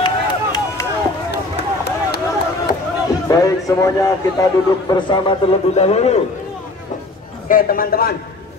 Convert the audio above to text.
Baik semuanya, kita duduk bersama terlebih dahulu. Oke teman-teman.